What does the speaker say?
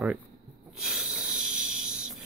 Alright.